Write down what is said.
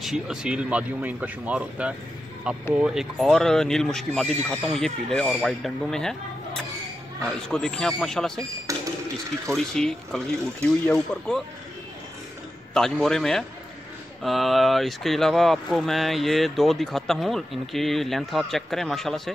अच्छी असील मादियों में इनका शुमार होता है। आपको एक और नील मुश्की मादी दिखाता हूँ, ये पीले और वाइट डंडों में है। इसको देखें आप माशाल्लाह से, इसकी थोड़ी सी कलगी उठी हुई है ऊपर को, ताज मोरे में है। इसके अलावा आपको मैं ये दो दिखाता हूँ, इनकी लेंथ आप चेक करें माशाल्लाह से।